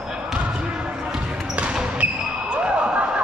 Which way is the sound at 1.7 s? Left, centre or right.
Right.